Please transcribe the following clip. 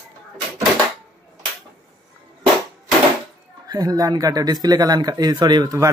Line काटा, display का line, sorry.